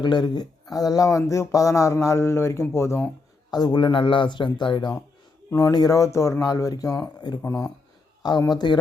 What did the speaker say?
இருக்குது. அதெல்லாம் வந்து 16 நாள் வரைக்கும் போதும், அதுக்குள்ளே நல்லா ஸ்ட்ரென்த் ஆகிடும். இன்னொன்று 21 நாள் வரைக்கும் இருக்கணும். ஆக மொத்தம்.